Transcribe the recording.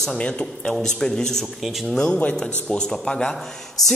Orçamento é um desperdício, seu cliente não vai estar disposto a pagar. Se